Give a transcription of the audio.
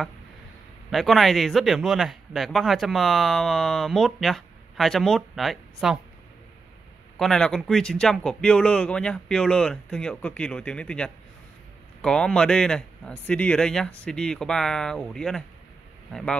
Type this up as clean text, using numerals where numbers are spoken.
Đấy, con này thì rất điểm luôn này, để các bác 201 nhá, 201 đấy, xong. Con này là con Q900 của Pioneer các bác nhá, Pioneer này, thương hiệu cực kỳ nổi tiếng đến từ Nhật. Có MD này, CD ở đây nhá, CD có 3 ổ đĩa này. Đấy, 3.